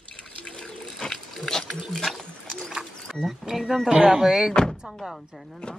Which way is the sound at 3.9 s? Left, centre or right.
Right.